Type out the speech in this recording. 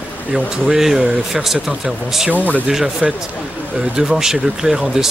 Et on pourrait faire cette intervention, on l'a déjà faite devant chez Leclerc en décembre.